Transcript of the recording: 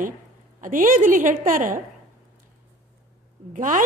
ಅದೇ ಇದಲ್ಲಿ ಹೇಳ್ತಾರೆ. ಗಾಯ.